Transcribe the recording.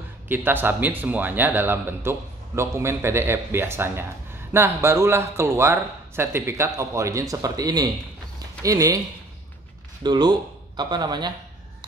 Kita submit semuanya dalam bentuk dokumen PDF biasanya. Nah, barulah keluar Certificate of Origin seperti ini. Ini dulu apa namanya?